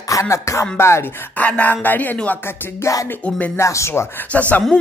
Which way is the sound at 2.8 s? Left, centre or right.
Left.